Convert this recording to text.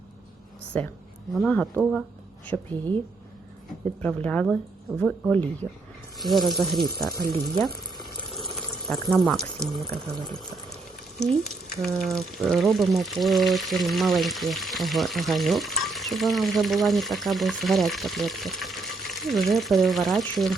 Все, вона готова, щоб її відправляли в олію. Вже розогріта олія, так, на максимум, як говориться. І робимо потім маленький огоньок, щоб вона вже була не така, бо згорять котлетки. І вже переворачуємо.